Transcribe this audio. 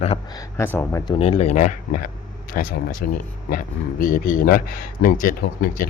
นะครับ52มาตัวนี้เลยนะครับ52มาชุดนี้นะครับVIP นะ176 17